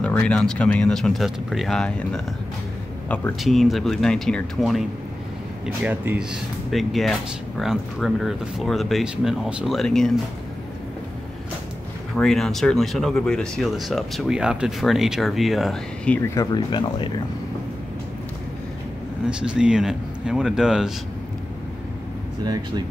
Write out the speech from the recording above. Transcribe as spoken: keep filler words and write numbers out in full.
The radon's coming in. This one tested pretty high in the upper teens, I believe nineteen or twenty. You've got these big gaps around the perimeter of the floor of the basement, also letting in radon certainly, so no good way to seal this up. So we opted for an H R V, a heat recovery ventilator. And this is the unit, and what it does is it actually